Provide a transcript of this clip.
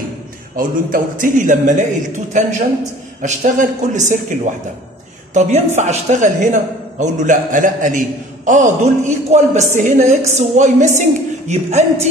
أقول له انت قلت لي لما الاقي ال two tangent اشتغل كل circle لوحدها. طب ينفع اشتغل هنا؟ أقول له لا. لا ليه؟ دول equal بس هنا x و y missing، يبقى انت.